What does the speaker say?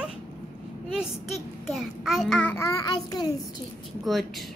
Lipstick. I can stick. Good.